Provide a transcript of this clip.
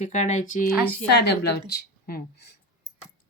काढायची अशी आकृती. साध्या ब्लाऊजची.